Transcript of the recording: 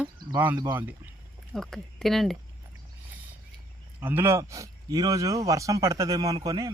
బాగుంది బాగుంది. ఓకే తినండి. అందులో ఈరోజు వర్షం పడుతుందేమో అనుకొని.